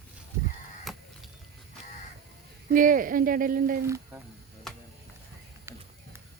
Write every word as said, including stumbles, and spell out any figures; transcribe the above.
ഇത് അതിന്റെ ഇടയിലുണ്ടായിരുന്നു.